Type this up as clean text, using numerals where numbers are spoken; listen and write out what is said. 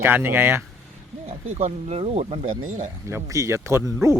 การยังไงอะ เนี่ยพี่ก็รูดมันแบบนี้แหละ แล้วพี่จะทนรู